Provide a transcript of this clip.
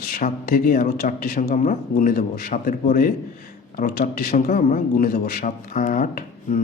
7 থেকে আরও 4টি সংখ্যা আমরা গুনে দেবো। 7-এর পরে আরও 4টি সংখ্যা আমরা গুনে দেবো। 7 8।